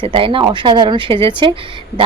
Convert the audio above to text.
তাই না? অসাধারণ সেজেছে।